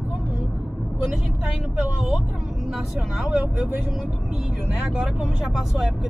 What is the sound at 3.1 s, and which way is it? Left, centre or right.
Speech, centre.